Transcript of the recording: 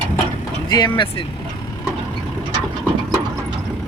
GM machine.